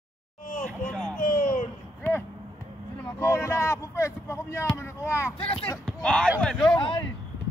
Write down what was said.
Khona lapho mfethu ubhaka omnyama wakho. Hayi wena. Hayi.